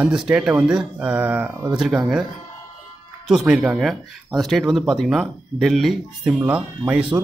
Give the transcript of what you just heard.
5 ஸ்டேட்டை வந்து வச்சுருக்காங்க, சூஸ் பண்ணியிருக்காங்க. அந்த ஸ்டேட் வந்து பார்த்திங்கன்னா டெல்லி, சிம்லா, மைசூர்.